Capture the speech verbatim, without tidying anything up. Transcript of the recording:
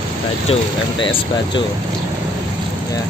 Baco, M T S Baco. Ya.